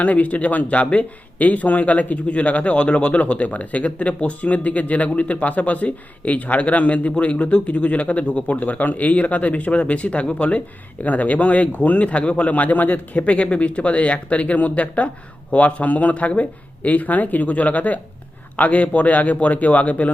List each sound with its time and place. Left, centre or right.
0.0 s speech: left